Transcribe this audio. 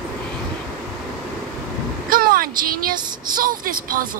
Come on, genius. Solve this puzzle.